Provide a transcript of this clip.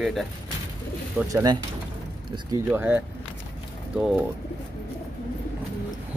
Wait है। तो चलें इसकी जो है तो।